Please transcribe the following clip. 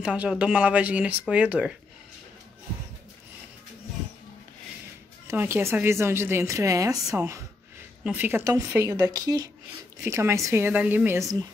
Então, já dou uma lavadinha nesse corredor. Então, aqui essa visão de dentro é essa, ó. Não fica tão feio daqui, fica mais feia dali mesmo.